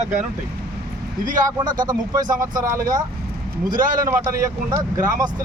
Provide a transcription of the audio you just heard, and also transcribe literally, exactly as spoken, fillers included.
కానీ ఉంటాయి. ఇది కాకుండా గత ముప్పై సంవత్సరాలుగా ముదిరాయలను పట్టనీయకుండా గ్రామస్తులు.